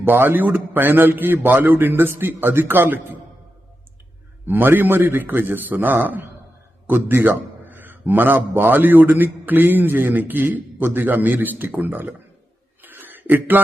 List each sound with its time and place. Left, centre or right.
0.0 s a man's voice: right
4.4 s a man's voice: right
12.8 s a sound: right